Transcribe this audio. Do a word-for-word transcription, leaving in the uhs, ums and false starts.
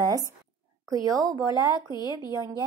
Biz kuyov bola kuyib yongan.